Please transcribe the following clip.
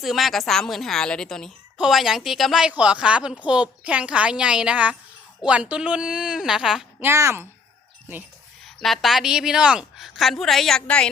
ซื้อมากับ35,000แล้วเด้ตัวนี้ เพราะว่าอย่างตีกำไรขอขาเพิ่นโคบแข้งขาใหญ่นะคะอ้วนตุ้นลุ่นนะคะ งาม นี่ หน้าตาดีพี่น้องคันผู้ใดอยากได้